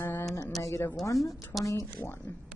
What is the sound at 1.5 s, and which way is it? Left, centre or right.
Speech, centre.